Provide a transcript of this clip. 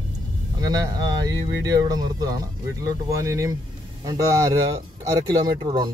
അങ്ങനെ ഈ വീഡിയോ ഇവിടെ നിർത്തുകയാണ്. വീട്ടിലോട്ട് പോകാൻ ഇനിയും അര കിലോമീറ്റർ കൂടെ ഉണ്ട്.